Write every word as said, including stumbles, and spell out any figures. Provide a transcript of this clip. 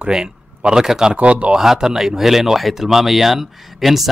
Ukraine. Wararka qaarkood oo haatan aynu helayno waxay tilmaamayaan in.